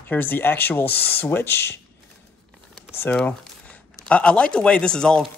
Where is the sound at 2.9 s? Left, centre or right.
Centre.